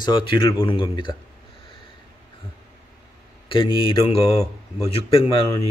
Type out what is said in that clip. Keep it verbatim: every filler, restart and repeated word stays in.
뒤를 보는 겁니다. 괜히 이런 거 뭐 육백만 원이.